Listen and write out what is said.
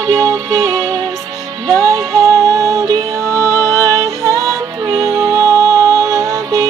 Your fears, and I held your hand through all of